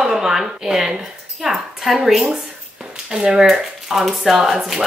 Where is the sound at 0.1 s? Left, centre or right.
Centre.